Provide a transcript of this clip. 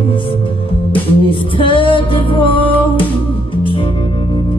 Niestety włącz.